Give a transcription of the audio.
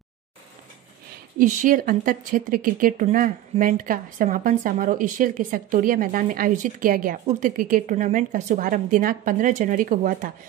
ECL अंतर क्षेत्र cricket tournament का समापन समारोह ईसीएल के सकतोरिया मैदान में आयोजित किया गया। उक्त क्रिकेट टूर्नामेंट का शुभारंभ दिनांक 15 जनवरी को हुआ था।